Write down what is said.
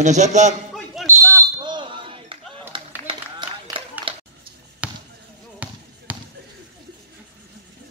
Shot clock.